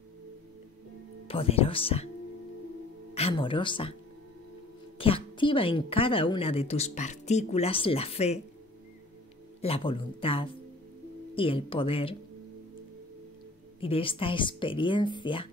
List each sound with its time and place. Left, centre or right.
1.2 s speech: centre
3.2 s speech: centre
4.9 s speech: centre
9.6 s speech: centre
13.7 s speech: centre